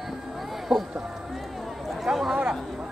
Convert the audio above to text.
Puta. Vamos ahora.